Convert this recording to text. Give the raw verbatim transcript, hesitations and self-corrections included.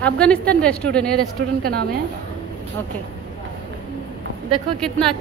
Afghanistan restaurant, ये restaurant का नाम है। ओके, देखो कितना।